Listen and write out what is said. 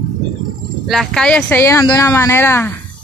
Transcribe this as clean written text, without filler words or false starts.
Las calles se llenan de una manera.